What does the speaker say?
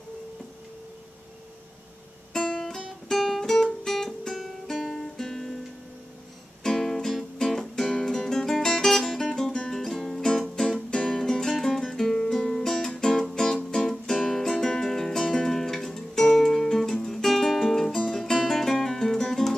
(no speech)